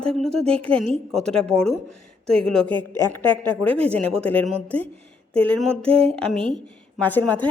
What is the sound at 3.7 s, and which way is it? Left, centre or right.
Speech, right.